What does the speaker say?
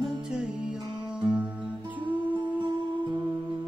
A day or two.